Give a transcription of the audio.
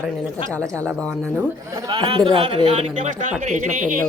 నేనైతే చాలా చాలా బాగున్నాను. పందిరాకు వేయడం అనమాట. పక్కింట్లో పెళ్ళి.